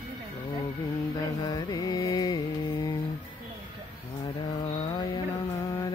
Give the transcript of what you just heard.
Govinda Hare Narayana.